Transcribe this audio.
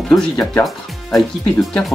2 Go 4 à équiper de 4